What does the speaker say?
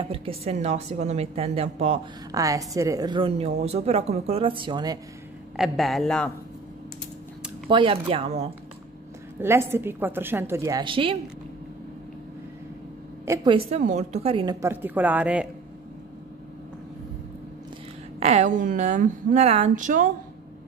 Perché se no secondo me tende un po' a essere rognoso, però come colorazione è bella. Poi abbiamo l'SP410 e questo è molto carino e particolare, è un arancio.